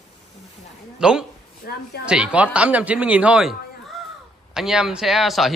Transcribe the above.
Đúng. Chỉ có 890.000 thôi. Anh em sẽ sở hữu.